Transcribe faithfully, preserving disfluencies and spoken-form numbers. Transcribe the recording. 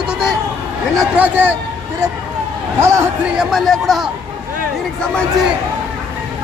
నిన్నటి రోజే తిరు కాళహస్తి ఎమ్మెల్యే కూడా దీనికి సంబంధించి.